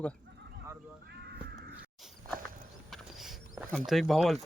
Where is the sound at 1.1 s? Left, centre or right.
Right.